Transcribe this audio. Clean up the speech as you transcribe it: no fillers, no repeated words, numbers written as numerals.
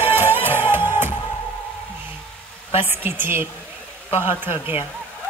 बस कीजिए, बहुत हो गया।